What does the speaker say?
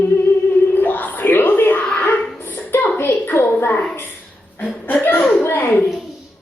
Sylvia? Stop it, Corvax. Go away.